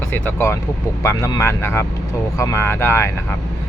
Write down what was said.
เกษตรกรผู้ปลูกปั๊มน้ำมันนะครับ โทรเข้ามาได้นะครับ